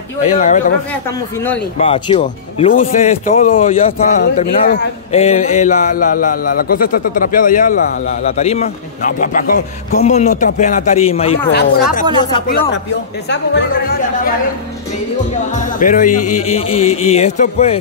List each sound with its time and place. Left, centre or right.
0.2 s speech: left
1.8 s speech: centre
4.2 s speech: left
12.2 s speech: centre
13.3 s speech: left
15.5 s speech: left